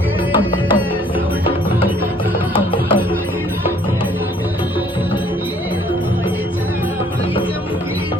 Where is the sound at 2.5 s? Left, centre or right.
Centre.